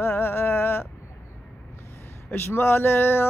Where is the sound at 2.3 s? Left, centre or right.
Left.